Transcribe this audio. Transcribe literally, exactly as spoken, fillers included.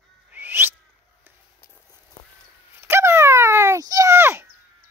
Kom maar! Ja!